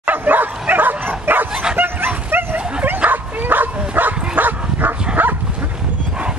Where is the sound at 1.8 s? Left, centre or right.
Right.